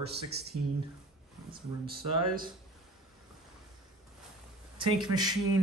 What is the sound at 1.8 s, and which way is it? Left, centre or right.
Speech, right.